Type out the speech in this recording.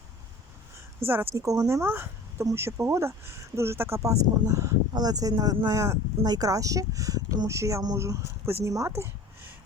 Зараз нікого нема, тому що погода дуже така пасмурна, але це найкраще, тому що я можу познімати.